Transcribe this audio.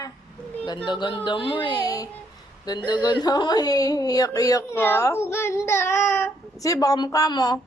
Ganda-ganda mo eh. Ganda-ganda mo eh. Iyak-iyak ka. Ako ganda. Kasi baka mukha mo.